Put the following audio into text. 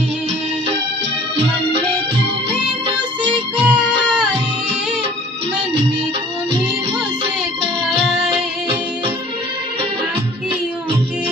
मन में तुम्हें मुस्काए, मन में तुम्हें मुस्काए, अखियों के।